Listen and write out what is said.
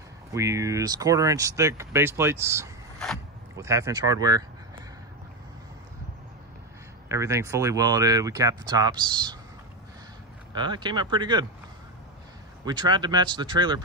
We use 1/4 inch thick base plates with 1/2 inch hardware. Everything fully welded. We capped the tops. It came out pretty good. We tried to match the trailer.